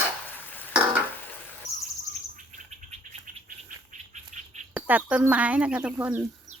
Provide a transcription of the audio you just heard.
ตัดต้นไม้นะคะทุกคน